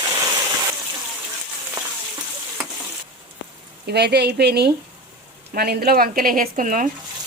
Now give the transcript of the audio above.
ఇవైతే అయిపోయినాయి. మన ఇందులో వంకాయలు వేసేసుకుందాం.